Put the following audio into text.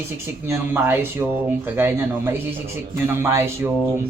Maisisiksik nyo ng maayos yung, kagaya niya, no? Maisisiksik nyo ng maayos yung